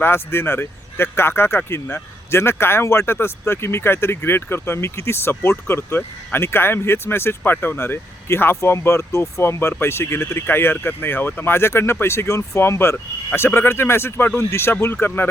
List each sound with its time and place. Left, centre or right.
0.0 s speech: left